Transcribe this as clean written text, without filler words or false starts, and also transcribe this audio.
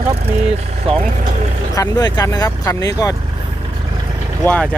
ครับมี 2 คันด้วยกันนะครับ คันนี้ก็ ว่าจะ